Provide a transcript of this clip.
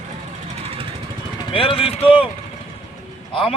పేరు తీస్తూ.